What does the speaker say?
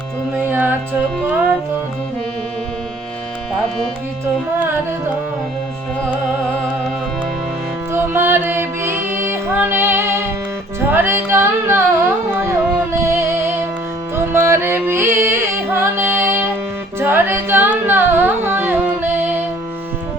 তুমি আছো কত দূর, পাবো কি তোমার দর্শন? তোমার বিহনে ঝরে জল নয়নে, তোমার বিহনে ঝরে জল নয়নে।